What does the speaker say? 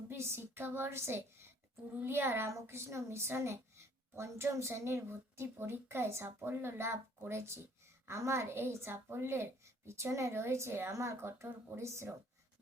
শিক্ষাবর্ষে পুরুলিয়া রামকৃষ্ণ মিশনে পঞ্চম শ্রেণীর ভর্তি পরীক্ষায় সাফল্য লাভ করেছি। আমার এই সাফল্যের পিছনে রয়েছে আমার কঠোর পরিশ্রম।